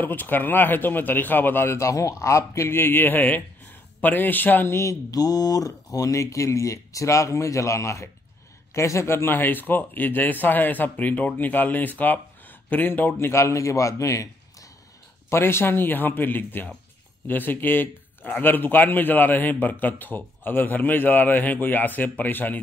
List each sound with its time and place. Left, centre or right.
0.0 s speech: left
5.1 s speech: left
13.3 s a man's voice: left
15.2 s a man's voice: left